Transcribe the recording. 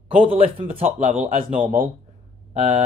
Call the lift from the top level as normal.